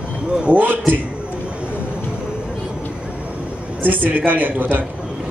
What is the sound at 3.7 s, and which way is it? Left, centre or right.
Speech, right.